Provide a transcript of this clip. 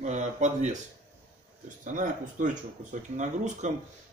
подвес. То есть она устойчива к высоким нагрузкам.